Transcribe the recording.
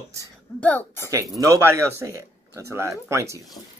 Boat. Okay, nobody else say it until I point to you.